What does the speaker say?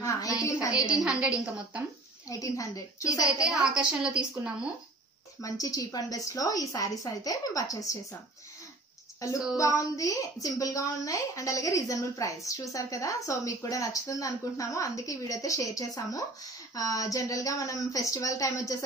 1800 ఇంకా మొత్తం 1800. ఇదైతే ఆకర్షణలో తీసుకున్నాము. మంచి cheap and best లో ఈ శారీస్ అయితే మేము పర్చేస్ చేసాం. లుక్ బాగుంది, సింపుల్ గా ఉన్నాయి అండ్ అలాగే రీజనబుల్ ప్రైస్. చూసారు కదా, సో మీకు కూడా నచ్చుతుంది అనుకుంటున్నాము, అందుకే వీడియో అయితే షేర్ చేసాము. జనరల్ గా మనం ఫెస్టివల్ టైం వచ్చేసరికి.